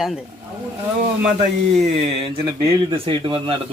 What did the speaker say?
ಅವು ಮಾತ ಈ ಎಂಚಿನ ಬೇಲಿದ ಸೈಡ್ ಮತ್ತೆ ನಡದು.